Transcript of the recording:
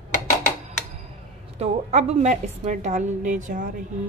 तो अब मैं इसमें डालने जा रही।